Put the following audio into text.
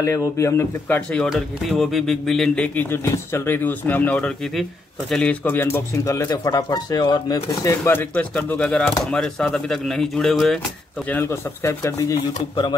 वो भी हमने फ्लिपकार्ट से ही ऑर्डर की थी, वो भी big billion day की जो डील्स चल रही थी उसमें हमने ऑर्डर की थी। तो चलिए इसको भी अनबॉक्सिंग कर लेते हैं फटाफट से। और मैं फिर से एक बार रिक्वेस्ट कर दूं कि अगर आप हमारे साथ अभी तक नहीं जुड़े हुए हैं तो चैनल को सब्सक्राइब कर दीजिए। यूट्यूब पर हमारे।